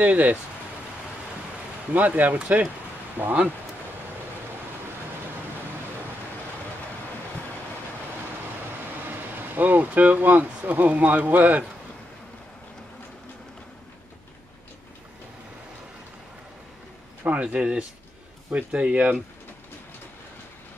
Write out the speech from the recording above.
Do this. You might be able to. One. Oh, two at once. Oh my word. Trying to do this with the